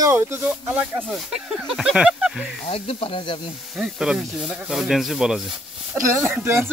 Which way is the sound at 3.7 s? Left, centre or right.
Centre.